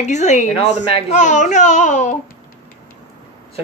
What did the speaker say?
Magazines. And all the magazines. Oh no! So